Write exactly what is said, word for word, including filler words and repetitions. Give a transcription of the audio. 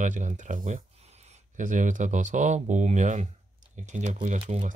들어가지가 않더라고요. 그래서 여기다 넣어서 모으면 굉장히 보기가 좋은 것 같습니다.